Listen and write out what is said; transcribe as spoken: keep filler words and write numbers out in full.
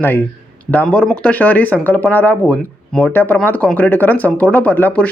नाही. डांबरमुक्त शहर ही संकल्पना राबवून मोठ्या प्रमाणात काँक्रिटीकरण संपूर्ण बदलापूर.